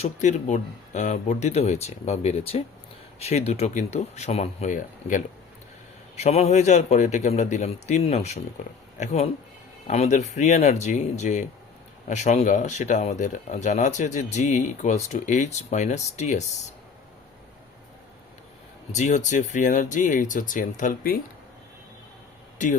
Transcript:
শক্তির বর্ধিত হয়েছে বা বেড়েছে, সেই দুটো কিন্তু সমান হয়ে গেল। সমান হয়ে যাওয়ার পরে এটাকে আমরা দিলাম 3 নং সমীকরণ। এখন আমাদের ফ্রি এনার্জি যে সংজ্ঞা, সেটা আমাদের জানা আছে যে G equals to H minus TS। G হচ্ছে free energy, H হচ্ছে এনথালপি, টি।